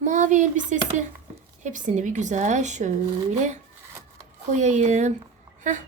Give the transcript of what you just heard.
Mavi elbisesi. Hepsini bir güzel şöyle koyayım. Heh.